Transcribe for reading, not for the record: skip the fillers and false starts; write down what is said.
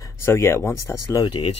So yeah, once that's loaded,